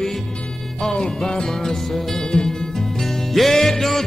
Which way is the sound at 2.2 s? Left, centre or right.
Left.